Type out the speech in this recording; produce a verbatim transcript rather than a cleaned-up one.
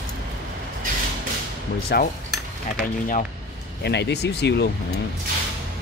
mười sáu, hai cây như nhau. Em này tí xíu siêu luôn. Đấy.